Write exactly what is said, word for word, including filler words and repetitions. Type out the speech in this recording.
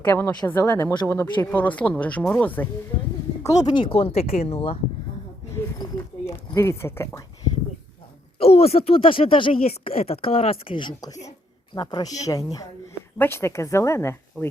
Яке воно ще зелене, може, воно б ще й поросло, ну вже ж морози. Клубнику он ти кинула. Ага, піде, піде, то я. Дивіться, яке. Ой. О, зато даже, даже є этот колорадський жук ось. На прощання. Бачите, яке зелене.